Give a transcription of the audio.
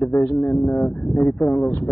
Division and maybe put on a little.